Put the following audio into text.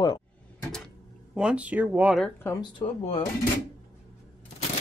Once your water comes to a boil,